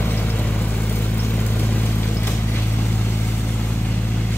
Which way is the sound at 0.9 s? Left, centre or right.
Left.